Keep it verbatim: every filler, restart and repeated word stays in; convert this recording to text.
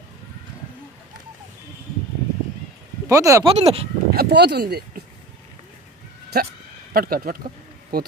పోతుందా? పోతుంది పోతుంది. పట్టుకో పట్టుకో. పోతుంది.